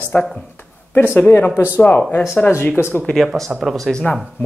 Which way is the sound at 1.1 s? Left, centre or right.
Left.